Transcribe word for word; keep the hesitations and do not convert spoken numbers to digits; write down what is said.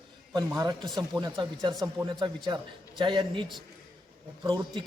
पण महाराष्ट्र संपवण्याचा विचार संपवण्याचा विचार ज्या या नीच प्रवृत्ती.